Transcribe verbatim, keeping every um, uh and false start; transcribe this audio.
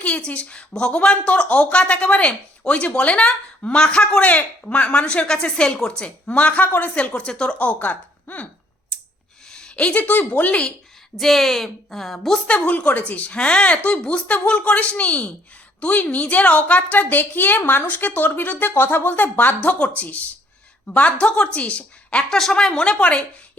দেখিয়েছিস। ভগবান তোর অওকাত একেবারে ওই যে বলে না, মাখা করে মানুষের কাছে সেল করছে, মাখা করে সেল করছে তোর অওকাত। হুম, এই যে তুই বললি যে বুঝতে ভুল করেছিস, হ্যাঁ তুই বুঝতে ভুল করিসনি, তুই নিজের অকাতটা দেখিয়ে মানুষকে তোর বিরুদ্ধে কথা বলতে বাধ্য করছিস, বাধ্য করছিস। একটা সময় মনে পড়ে।